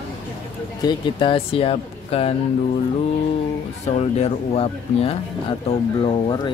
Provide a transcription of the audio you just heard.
Oke, kita siapkan dulu solder uapnya atau blower.